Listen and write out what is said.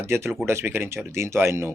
బాధ్యతలు కూడా స్వీకరించారు. దీంతో ఆయన్ను